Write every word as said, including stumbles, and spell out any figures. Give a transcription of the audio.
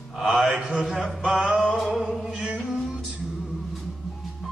I could have bound you to.